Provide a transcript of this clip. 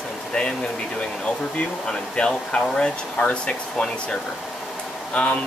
And today I'm going to be doing an overview on a Dell PowerEdge R620 server.